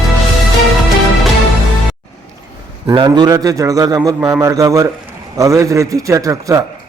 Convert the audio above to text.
नांदुरा ते जळगाव जामोद महामार्गावर अवैध रेतीच्या ट्रकचा.